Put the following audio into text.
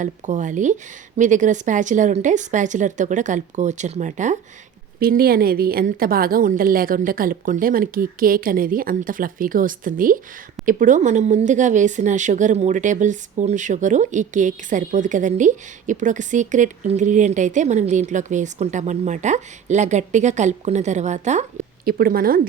కలుపుకోవాలి. మీ దగ్గర స్పాచులర్ ఉంటే స్పాచులర్తో కూడా కలుపుకోవచ్చు అనమాట. పిండి అనేది ఎంత బాగా ఉండలు లేకుండా కలుపుకుంటే మనకి కేక్ అనేది అంత ఫ్లఫీగా వస్తుంది. ఇప్పుడు మనం ముందుగా వేసిన sugar 3 table spoon sugar ఈ కేక్ సరిపోదు కదండి. ఇప్పుడు ఒక సీక్రెట్ ఇంగ్రీడియంట్ అయితే మనం దీంట్లోకి వేసుకుంటాం అనమాట. ఇలా గట్టిగా కలుపుకున్న తర్వాత ఇప్పుడు మనం